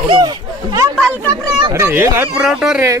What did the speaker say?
अरे हे नाही पुरवठा रे.